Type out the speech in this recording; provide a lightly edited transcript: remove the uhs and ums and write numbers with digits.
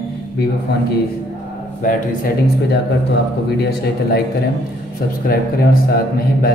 Vivo phone की battery settings पे जाकर। तो आपको वीडियो अच्छी लगी तो लाइक करें, सब्सक्राइब करें और साथ में ही बेल।